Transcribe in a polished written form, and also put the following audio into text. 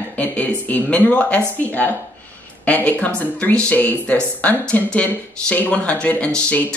It is a mineral SPF, and it comes in three shades. There's untinted, shade 100, and shade